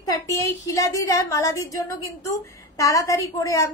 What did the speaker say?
38 শিলাদির আর মালাদির জন্য কিন্তু তাড়াতাড়ি করে আমি।